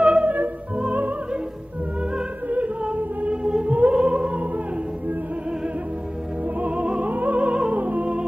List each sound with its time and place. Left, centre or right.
0.0 s music: right
2.5 s music: right
3.9 s music: right
6.6 s music: right